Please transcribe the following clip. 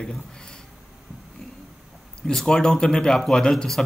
Scroll down करने पे आपको अदर।